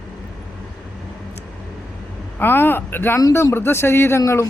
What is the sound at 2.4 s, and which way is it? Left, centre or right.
Speech, left.